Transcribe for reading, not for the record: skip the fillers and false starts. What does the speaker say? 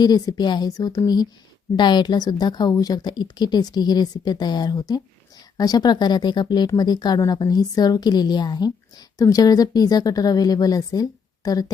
Recipe आहे, so तुम्ही डाएटलासुद्धा खाऊ शकता, इतकी टेस्टी ही रेसिपी तयार होते. अशा प्रकारे आता एका प्लेटमध्ये काढून आपण ही सर्व केलेली आहे. तुमच्याकडे जर pizza cutter available असेल तर.